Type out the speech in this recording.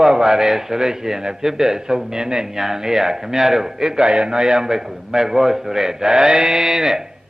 ရပါတယ်ဆိုလို့ရှိရင်လည်း ဖြစ်ပျက်အဆုံးမြင်တဲ့ဉာဏ်လေးဟာ ခင်ဗျားတို့ ဧကယနောယံဘိက္ခုမဂ္ဂေါဆိုတဲ့အတိုင်းတဲ့။